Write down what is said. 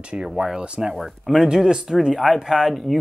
To your wireless network. I'm gonna do this through the iPad. You